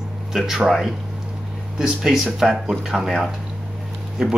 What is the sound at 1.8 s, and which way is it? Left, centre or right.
Speech, centre.